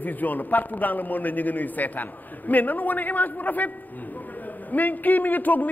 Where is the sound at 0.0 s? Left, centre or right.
Left.